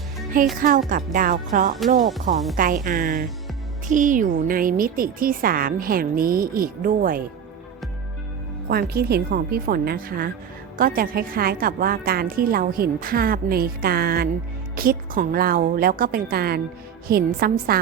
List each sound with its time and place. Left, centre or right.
0.3 s a woman's voice: right
8.7 s a woman's voice: right